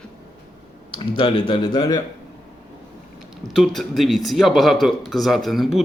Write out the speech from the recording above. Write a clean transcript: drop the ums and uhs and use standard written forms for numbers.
Далі, далі, далі. Тут дивіться, я багато казати не буду.